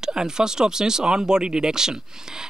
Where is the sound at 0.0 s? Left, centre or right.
Right.